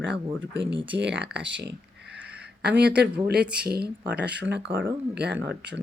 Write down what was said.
উড়বে নিজের আকাশে। আমি ওদের বলেছি, পড়াশোনা করো, জ্ঞান অর্জন।